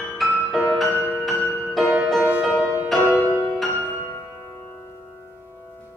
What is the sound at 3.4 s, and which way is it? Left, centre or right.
Music, centre.